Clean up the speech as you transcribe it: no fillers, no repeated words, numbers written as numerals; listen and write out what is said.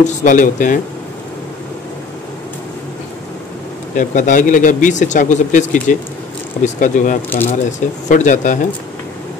वाले होते हैं। ये आपका धागे लगा, बीच से चाकू से प्रेस कीजिए। अब इसका जो है आपका अनार ऐसे फट जाता है।